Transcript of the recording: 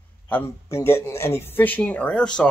Haven't been getting any fishing or airsoft.